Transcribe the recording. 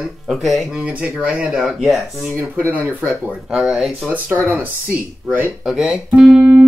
Okay. And then you're going to take your right hand out. Yes. And then you're going to put it on your fretboard. All right. So let's start on a C, right? Okay.